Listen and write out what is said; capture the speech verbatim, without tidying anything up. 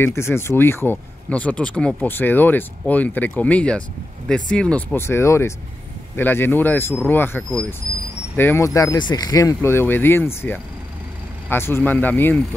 En su Hijo, nosotros como poseedores, o entre comillas, decirnos poseedores de la llenura de su Ruach HaKodesh, debemos darles ejemplo de obediencia a sus mandamientos.